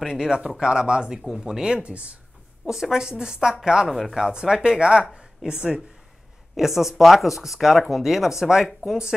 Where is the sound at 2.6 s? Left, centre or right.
Centre.